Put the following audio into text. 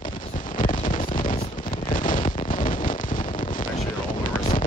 Actually, all my wrestling.